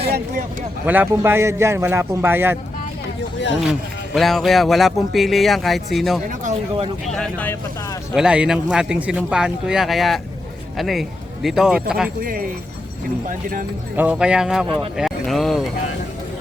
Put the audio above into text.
Wala pong bayad dyan, wala pong bayad. Wala kuya, wala pong pili yan kahit sino. Yan ang kahonggawa ng Wala, yun ang ating sinumpaan kuya, kaya ano eh, dito, tsaka. Dito kami kuya eh. Sinumpaan din namin. Oo, kaya nga po. Kaya, no.